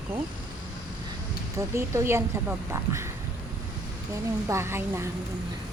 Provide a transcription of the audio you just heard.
Ko. So, dito yan sa baba. Yan yung bahay namin.